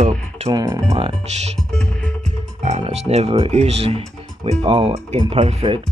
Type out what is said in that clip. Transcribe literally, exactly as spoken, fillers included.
Talk too much. And it's never easy. We all imperfect.